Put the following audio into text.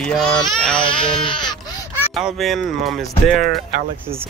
Alvin, mom is there, Alex is